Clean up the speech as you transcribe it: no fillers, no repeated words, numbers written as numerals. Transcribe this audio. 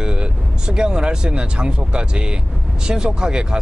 수경을 할 수 있는 장소까지 신속하게.